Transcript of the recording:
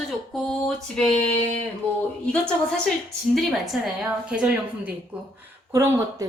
좋고 집에 뭐 이것저것 사실 짐들이 많잖아요. 계절용품도 있고 그런 것들.